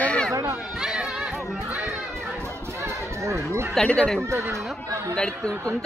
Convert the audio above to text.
ತಡಿ ತಡಿ ತಡಿ.